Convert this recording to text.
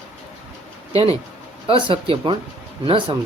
તેને અશક્ય પણ ન સમજો.